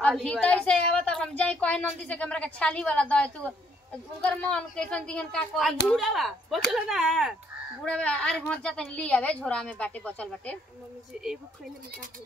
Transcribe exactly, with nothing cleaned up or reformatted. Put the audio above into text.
अब भीतर से आवा तब हम जाई कहे नंदी से कि हमरा के छाली वाला दे तू, उनकर मन कैसन दिहन का करी। आ बूढ़ा बा बचल ना। बूढ़ा बा, अरे हाथ जाते ली आवे, झोरा में बाटे बचल बाटे। मम्मी जी एगो खइले में का होई?